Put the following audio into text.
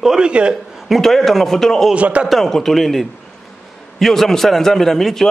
Oyebi ke moto ayekanga foto na ozwa ata ntango contrôle ndeni. Yo oza mosala ya Nzambe na miniti.